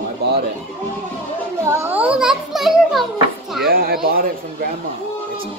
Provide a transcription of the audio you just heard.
I bought it. No, that's not your guys' tablet. Yeah, I bought it from Grandma. It's